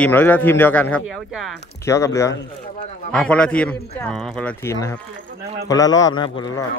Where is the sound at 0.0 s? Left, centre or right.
Centre.